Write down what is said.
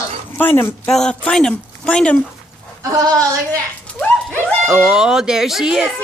Find him, Bella. Find him. Find him. Oh, look at that. Oh, there she is.